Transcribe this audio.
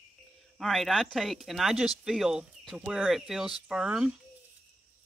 All right, I take and I just feel to where it feels firm.